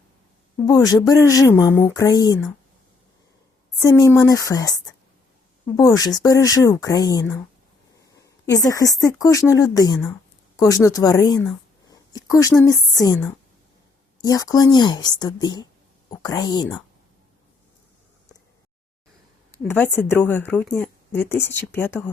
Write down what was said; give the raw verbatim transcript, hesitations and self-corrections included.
Боже, бережи маму Україну. Це мій маніфест. Боже, збережи Україну і захисти кожну людину, кожну тварину і кожну місцину. Я вклоняюсь тобі, Україно. двадцять друге грудня дві тисячі п'ятого.